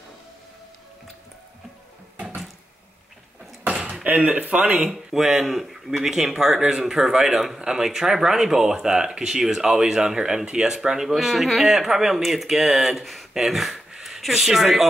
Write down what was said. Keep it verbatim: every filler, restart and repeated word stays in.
And funny, when we became partners in Pervitum, I'm like, try a brownie bowl with that. Because she was always on her M T S brownie bowl. She's mm-hmm. like, eh, it probably won't be, it's good. And True she's story. Like,